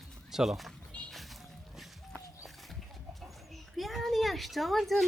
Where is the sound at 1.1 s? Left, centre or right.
Centre.